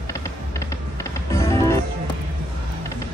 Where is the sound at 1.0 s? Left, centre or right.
Centre.